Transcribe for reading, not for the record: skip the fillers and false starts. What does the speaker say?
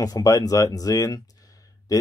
Von beiden Seiten sehen. Der